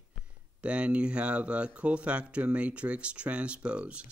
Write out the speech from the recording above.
Then you have a cofactor matrix transpose.